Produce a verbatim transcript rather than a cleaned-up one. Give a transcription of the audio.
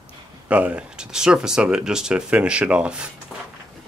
uh, to the surface of it just to finish it off.